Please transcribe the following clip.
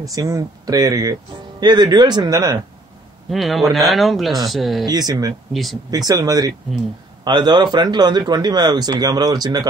Sim tray இருக்கு. இது dual sim தானே? ஒரு nano plus e sim, pixel மாதிரி. அது தவிர ஃப்ரண்ட்ல வந்து 20 mega pixel camera, ஒரு சின்ன.